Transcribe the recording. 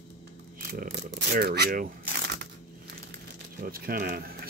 So there we go. So it's kind of